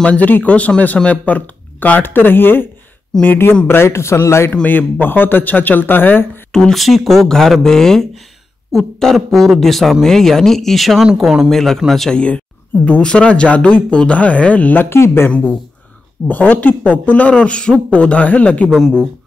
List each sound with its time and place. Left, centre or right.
0.0 s a man's voice: centre; by 4.5 s left
4.6 s speech: left
6.5 s speech: centre
11.1 s speech: centre
11.5 s speech: centre
12.1 s speech: centre
14.9 s a man's voice: left
16.3 s speech: left
18.7 s speech: centre